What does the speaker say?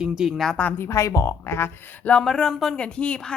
ริง ๆ นะ ตามที่ไพ่บอกนะคะ เรามาเริ่มต้นกันที่ไพ่